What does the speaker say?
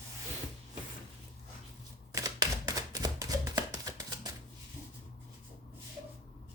(no speech)